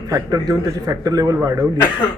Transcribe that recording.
Factor देऊन त्याची factor level वाढवली.